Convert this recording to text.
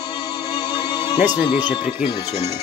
Ne smem više, prekinut će me.